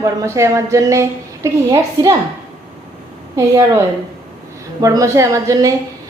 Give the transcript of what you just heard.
বড়মশাই আমার জন্যে, এটা কি hair serum? Hair oil. বড়মশাই আমার জন্যে।